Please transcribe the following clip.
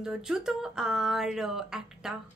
জুতো আর একটা।